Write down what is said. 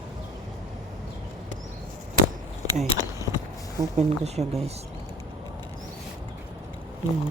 Ay, open ko siya, guys. Ayan.